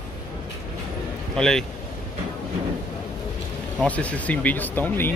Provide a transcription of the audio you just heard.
Olha aí. Nossa, esses cimbídeos tão lindos.